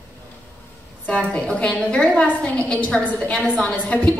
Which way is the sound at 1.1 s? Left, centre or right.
Centre.